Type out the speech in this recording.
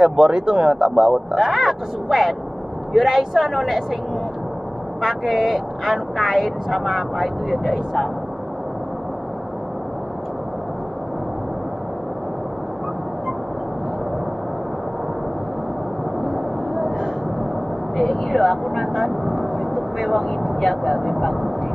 Bor itu memang tak baut tak. Ah, kesuwen. Ya ora iso no nek sing pakai anu kain sama apa itu ya ndak iso. Dek iki lho aku nonton YouTube wong India gawe bangunan.